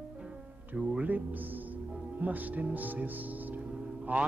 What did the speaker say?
Two lips must insist.